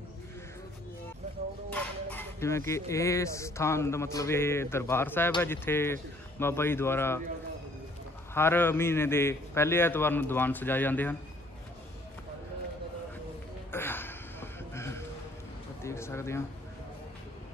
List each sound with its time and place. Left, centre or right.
1.7 s speech: centre
8.4 s a man's voice: centre
13.7 s a sound: centre